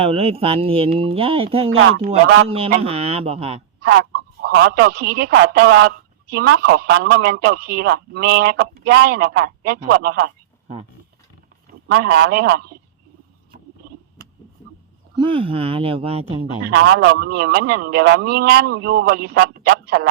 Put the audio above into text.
เลยฝันเห็นยายเทิงยายทวด ค่ะ เทิงแม่มาหาบ่ค่ะ ค่ะ ขอเจ้าที่เด้อค่ะ แต่ว่าที่มาเข้าฝันบ่แม่นเจ้าที่ค่ะ แม่กับยายน่ะค่ะ ยายทวดน่ะค่ะ ค่ะ มาหาเลยค่ะ มาหาแล้วว่าจั่งใด หาแล้วมื้อนี้มันนั่นแบบว่ามีงานอยู่บริษัทจับฉล